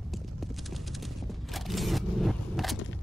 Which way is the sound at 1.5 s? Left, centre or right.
Centre.